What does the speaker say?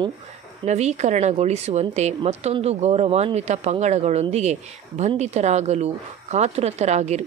ನವೀಕರಣಗೊಳಿಸುವಂತೆ ಮತ್ತೊಂದು ಗೌರವಾನ್ವಿತ ಪಂಗಡಗಳೊಂದಿಗೆ ಬಂಧಿತರಾಗಲು.